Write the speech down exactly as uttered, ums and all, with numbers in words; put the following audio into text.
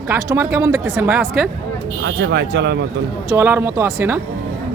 Customer কেমন দেখতেছেন ভাই আজকে? আছে ভাই, চলার মতন। চলার মতো আছে না?